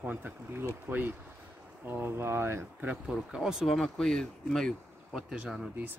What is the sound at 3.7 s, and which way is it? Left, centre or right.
Speech, centre.